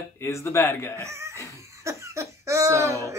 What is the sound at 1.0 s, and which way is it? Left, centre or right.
A man's voice, right.